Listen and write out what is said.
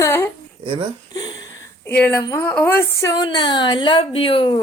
ಏನು? ಹೇಳಮ್ಮ. ಓ Sona, love you.